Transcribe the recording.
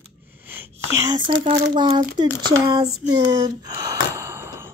Yes, I got Aladdin and Jasmine.